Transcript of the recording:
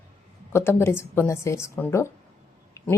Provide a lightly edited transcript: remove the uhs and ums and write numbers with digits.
ಕೊತ್ತಂಬರಿ ಸೊಪ್ಪನ್ನು ಸೇರಿಸ್ಕೊಂಡು.